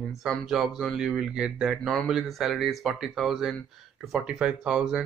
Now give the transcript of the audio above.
In some jobs only you will get that. Normally the salary is 40,000 to 45,000.